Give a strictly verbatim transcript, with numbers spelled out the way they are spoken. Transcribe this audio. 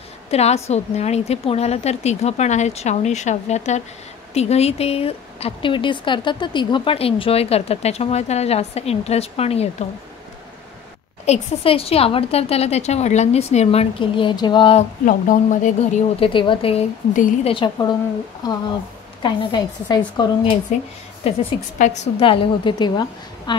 त्रास होत नाही. आणि इथे पुण्याला तर तिघं पण आहेत, श्रावणी, श्राव्या, तर तिघंही ते ॲक्टिव्हिटीज करतात, तर तिघं पण एन्जॉय करतात, त्याच्यामुळे त्याला जास्त इंटरेस्ट पण येतो. एक्सरसाइजची आवड तर त्याला त्याच्या वडिलांनीच निर्माण केली आहे. जेव्हा लॉकडाऊनमध्ये घरी होते तेव्हा ते डेली त्याच्याकडून काही ना काही एक्सरसाइज करून घ्यायचे. त्याचे सिक्स पॅकसुद्धा आले होते तेव्हा.